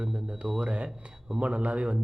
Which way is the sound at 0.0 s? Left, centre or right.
Centre.